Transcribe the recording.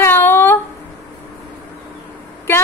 आओ। क्या?